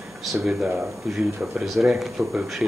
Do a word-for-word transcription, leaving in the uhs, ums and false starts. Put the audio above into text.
seveda tožilka prezre, to pa je všeč.